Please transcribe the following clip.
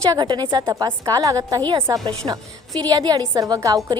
घटनेचा तपास का लागत नाही, असा प्रश्न फिर्यादी आणि सर्व गावकरी.